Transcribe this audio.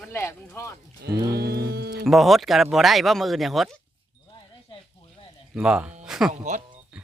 มันแหลดมันฮ้อน บ่หดก็บ่ได้บ่ มื้ออื่นยังหด บ่ได้ ได้ใส่ปุ๋ยไว้เลย บ่ ต้องหด